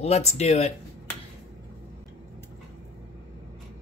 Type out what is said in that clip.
Let's do it.